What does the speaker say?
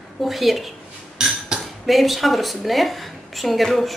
وخير. باهي، باش نحضروا السبناخ، باش نقلوه.